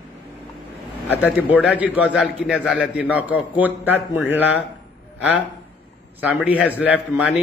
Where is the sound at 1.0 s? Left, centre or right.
Centre.